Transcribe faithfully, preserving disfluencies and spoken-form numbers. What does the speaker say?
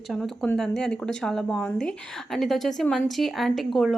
కుందంది, అది కూడా చాలా బాగుంది. అండ్ ఇది వచ్చేసి మంచి యాంటిక్ గోల్డ్.